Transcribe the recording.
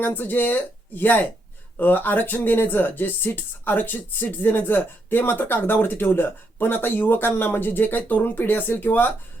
जे हे आहे आरक्षण देण्याचं, जे सीट्स, आरक्षित सीट्स देण्याचं, ते मात्र कागदावरती ठेवलं. पण आता युवकांना, म्हणजे जे काही तरुण पिढी असेल किंवा